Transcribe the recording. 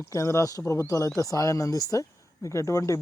కేంద్ర రాష్ట్ర ప్రభుత్వాలు అయితే సాయాన్ని అందిస్తాయి. మీకు ఎటువంటి